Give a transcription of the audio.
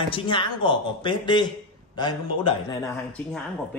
Hàng chính hãng của PSD. Đây, cái mẫu đẩy này là hàng chính hãng của.